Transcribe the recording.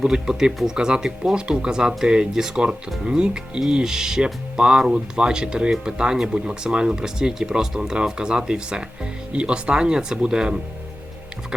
Будуть по типу вказати пошту, вказати Discord нік і ще пару, два чи три питання будуть максимально прості, які просто вам треба вказати, і все. І останнє це буде.